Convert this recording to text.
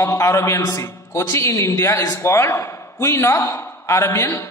Of Arabian Sea. Kochi in India is called Queen of Arabian.